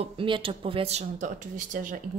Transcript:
Miecze powietrza, no to oczywiście, że